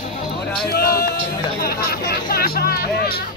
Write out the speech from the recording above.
Ahora esta.